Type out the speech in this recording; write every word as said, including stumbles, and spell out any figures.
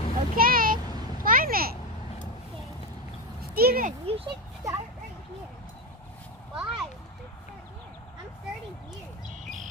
Okay, climb it. Okay. Steven, you should start right here. Why? You should start here. I'm starting here.